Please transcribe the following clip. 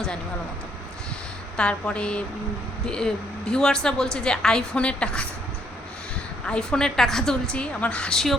জানি ভালো মতো। তারপরে ভিউয়ার্সরা বলছে যে আইফোনের টাকা তুলছি, আমার হাসিও।